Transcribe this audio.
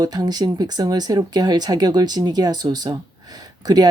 당신 백성을 새롭게 할 자격을 지니게 하소서. 그리하여.